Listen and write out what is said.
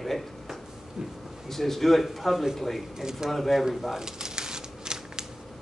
He says, do it publicly in front of everybody.